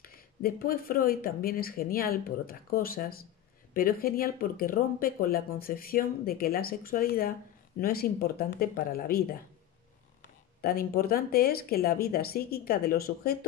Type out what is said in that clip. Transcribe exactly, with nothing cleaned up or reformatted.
Después Freud también es genial por otras cosas, pero es genial porque rompe con la concepción de que la sexualidad no es importante para la vida. Tan importante es que la vida psíquica de los sujetos